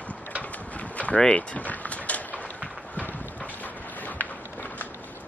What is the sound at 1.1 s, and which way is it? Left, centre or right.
Run, centre.